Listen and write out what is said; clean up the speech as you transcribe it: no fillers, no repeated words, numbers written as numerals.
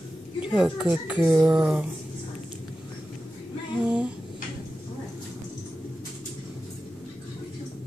You're a good girl.